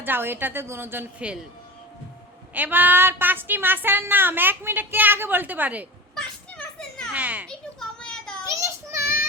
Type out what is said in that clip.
যাও, এটাতে দুজন ফেল। এবার পাঁচটি মাছের নাম 1 মিনিটে কে আগে বলতে পারে? পাঁচটি মাছের নাম? হ্যাঁ। একটু কমায়া দাও। ইলিশ মাছ।